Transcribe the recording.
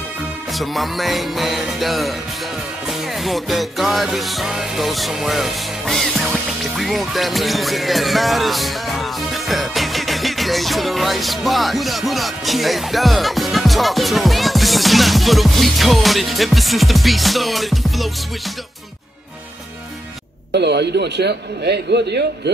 To my main man, Dubs. If you want that garbage, go somewhere else. If you want that music that matters, you came to the right spot. What up, kid? Hey, Dubs, talk to him. This is not for the weak-hearted. Ever since the beat started, the flow switched up from. Hello, how you doing, champ? Hey, good, you? Good.